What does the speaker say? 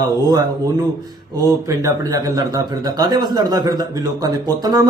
اوہ ہے، اوہنوں اوہ پنڈ اپنے جا کے لڑدا پھردا۔ کاہدے واسطے لڑدا پھردا؟ وی لوکاں دے پت نہ۔